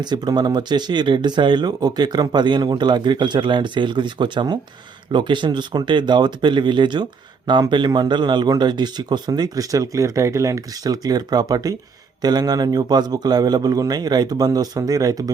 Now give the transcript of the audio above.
ఇప్పుడు మనం వచ్చేసి రెడ్ సాయిల్ 1 ఎకరం 15 గుంటల అగ్రికల్చర్ ల్యాండ్ సేల్కు తీసుకొచ్చాము. లొకేషన్ చూసుకుంటే దావత్పల్లి విలేజ్, నాంపల్లి మండల్, నల్గొండ డిస్టిక్ వస్తుంది. Crystal clear title and crystal clear property. Telangana new పాస్బుక్లు అవైలబుల్గా ఉన్నాయి. రైతు బంధు వస్తుంది. రైతు.